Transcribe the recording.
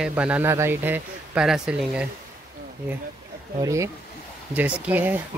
Banana ride है, parasailing है ये, और ये जेस्की है।